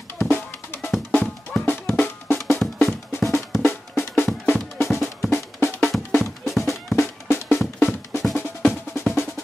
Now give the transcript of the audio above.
(no speech)